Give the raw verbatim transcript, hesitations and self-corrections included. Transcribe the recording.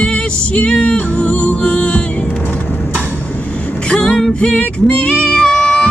Wish you would come pick me up.